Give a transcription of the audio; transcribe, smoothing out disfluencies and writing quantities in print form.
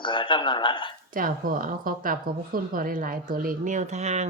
ก็ส่ำนั้นล่ะ จ้าพ่อ เอา ขอกราบขอบพระคุณพ่อหลายๆ ตัวเลขแนวทาง